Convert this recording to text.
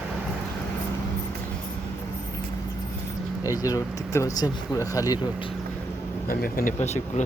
এই যে রোড দেখতে পাচ্ছেন, পুরো খালি রোড। আমি এখন এপাশে।